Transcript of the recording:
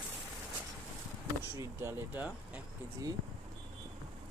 মুসুরির ডাল এটা 1 কেজি।